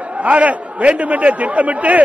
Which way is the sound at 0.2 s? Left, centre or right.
Right.